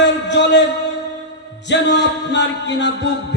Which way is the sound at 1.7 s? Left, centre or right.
Left.